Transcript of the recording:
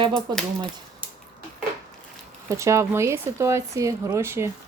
Треба подумати. Хоча в моїй ситуації гроші.